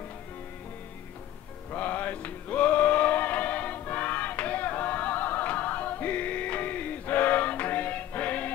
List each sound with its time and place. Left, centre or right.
1.7 s music: left